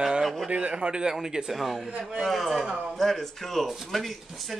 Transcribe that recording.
We'll do that. I'll do that when he gets it home. Do that when it gets at home. That is cool. Let me send.